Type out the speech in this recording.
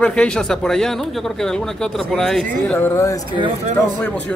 Ver geishas por allá, ¿no? Yo creo que alguna que otra por ahí. Sí, la verdad es que estamos muy emocionados.